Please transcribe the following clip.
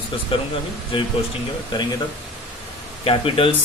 Discuss करूंगा अभी जब पोस्टिंग करेंगे तब। कैपिटल।